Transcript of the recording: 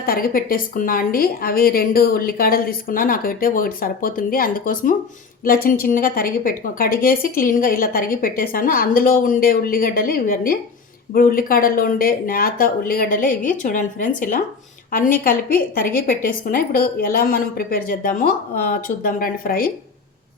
తరిగి పెట్టేసుకున్నా అండి. అవి 2 ఉల్లికాడలు తీసుకున్నా, నాకైతే ఒకటి సరిపోతుంది. అందుకోసము ఇలా చిన్న చిన్నగా తరిగి కడిగేసి క్లీన్గా ఇలా తరిగి పెట్టేశాను. అందులో ఉండే ఉల్లిగడ్డలు ఇవన్నీ. ఇప్పుడు ఉల్లికాడల్లో ఉండే నేత ఉల్లిగడ్డలే ఇవి. చూడండి ఫ్రెండ్స్, ఇలా అన్నీ కలిపి తరిగి పెట్టేసుకున్నా. ఇప్పుడు ఎలా మనం ప్రిపేర్ చేద్దామో చూద్దాం రండి ఫ్రై.